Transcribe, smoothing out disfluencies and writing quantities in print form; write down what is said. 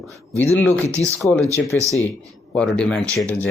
విధుల్లోకి తీసుకోవాలని చెప్పేసి వారు డిమాండ్ చేయడం జరిగింది.